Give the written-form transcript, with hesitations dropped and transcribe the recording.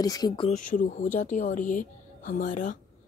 इसकी ग्रोथ शुरू हो जाती है और ये हमारा।